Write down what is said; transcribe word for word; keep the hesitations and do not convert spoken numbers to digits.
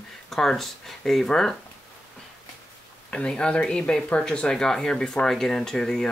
Cardsaver. And the other eBay purchase I got here before I get into the